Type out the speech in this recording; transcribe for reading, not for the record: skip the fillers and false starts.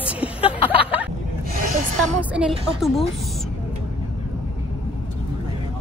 Estamos en el autobús.